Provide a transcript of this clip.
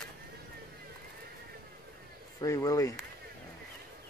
Free Willy.